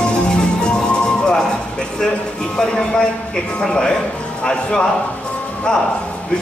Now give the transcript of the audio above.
와, 매트 이빨이 정말 깨끗한걸. 아주 좋아. 아,